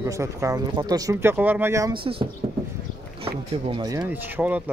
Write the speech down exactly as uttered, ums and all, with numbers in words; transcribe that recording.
Ko'rsatib qo'yamiz. Bir qator shumka qilib yubormaganmisiz? Shumka bo'lmagan, ichki holatlar.